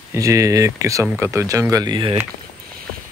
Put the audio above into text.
ये एक किस्म का तो जंगल ही है।